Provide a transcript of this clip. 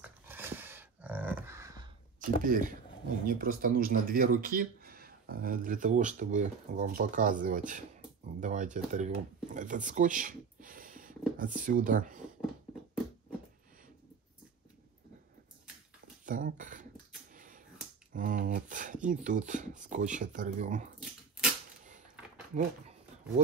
Теперь мне просто нужно две руки для того, чтобы вам показывать. Давайте оторвем этот скотч отсюда. Так. Вот. И тут скотч оторвем. Ну, вот.